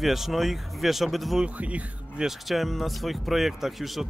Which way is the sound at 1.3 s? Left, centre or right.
Right.